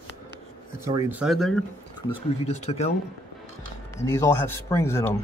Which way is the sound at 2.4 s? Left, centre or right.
Left.